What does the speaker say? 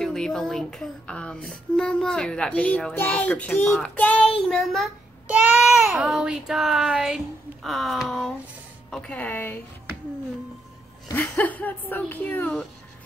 Leave a link to that video in the description box. Mama, day. Oh, he died. Oh, okay. That's so cute.